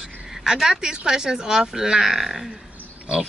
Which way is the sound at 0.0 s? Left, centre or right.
Centre.